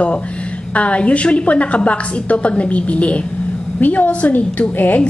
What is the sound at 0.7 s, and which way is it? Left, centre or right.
A woman's voice, left.